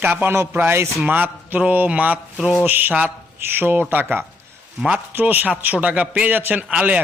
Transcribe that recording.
কাঁপানো প্রাইস মাত্র মাত্র 700 টাকা, মাত্র 700 টাকা পেয়ে যাচ্ছেন আলেয়া।